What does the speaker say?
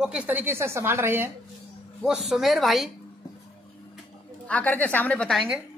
वो किस तरीके से संभाल रहे हैं वो सुमेर भाई आकर के सामने बताएंगे।